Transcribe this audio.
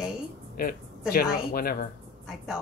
Day? The night? Whenever. I felt.